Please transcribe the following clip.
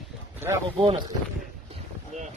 Treabă bună! Da.